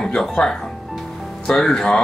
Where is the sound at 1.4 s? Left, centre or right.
Centre.